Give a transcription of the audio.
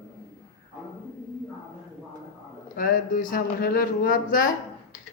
প্রায় 2 চামচ হলে রুহআফজা।